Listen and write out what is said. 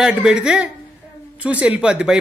పెడితే చూసి వెళ్ళిపోద్ది.